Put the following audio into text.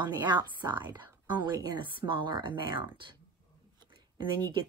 On the outside, only in a smaller amount. And then you get